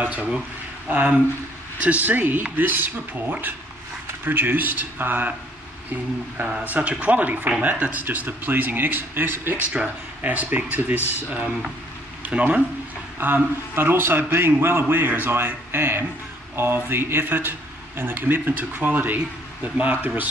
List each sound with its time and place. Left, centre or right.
0.0 s a man's voice: right
13.2 s a man's voice: right